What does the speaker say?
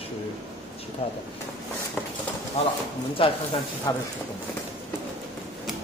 是其他的。好了，我们再看看其他的是什么。